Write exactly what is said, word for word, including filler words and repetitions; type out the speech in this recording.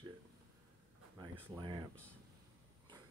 Shit. Nice lamps.